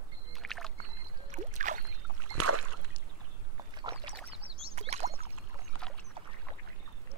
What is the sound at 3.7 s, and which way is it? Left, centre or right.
Rowboat, centre.